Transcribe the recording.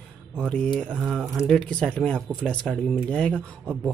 और ये 100 के सेट में आपको फ्लैश कार्ड भी मिल जाएगा और।